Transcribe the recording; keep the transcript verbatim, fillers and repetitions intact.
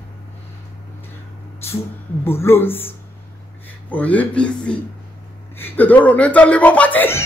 Two gbolos for A P C. They don't run enter Labour Party.